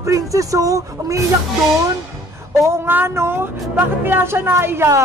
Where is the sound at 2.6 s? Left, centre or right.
Right.